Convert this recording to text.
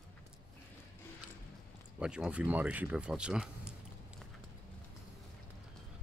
Facem o filmare și pe față.